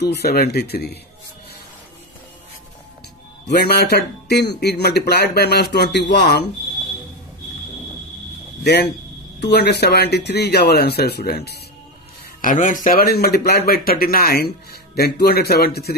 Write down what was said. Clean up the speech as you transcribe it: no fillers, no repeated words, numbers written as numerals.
273. When minus 13 is multiplied by minus 21, then 273 is our answer, students. And when 7 is multiplied by 39, then 273.